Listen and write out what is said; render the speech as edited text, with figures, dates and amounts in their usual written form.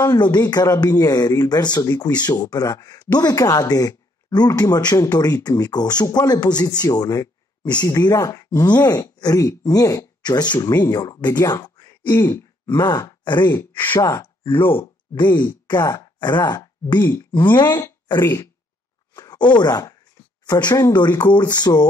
Dei carabinieri, il verso di qui sopra, dove cade l'ultimo accento ritmico? Su quale posizione? Mi si dirà gne, ri, gne, cioè sul mignolo. Vediamo. Il maresciallo dei carabinieri. Ora, facendo ricorso